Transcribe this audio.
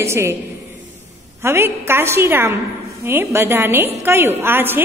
છે. હવે કાશીરામ એ બધાને કહ્યું, આ છે.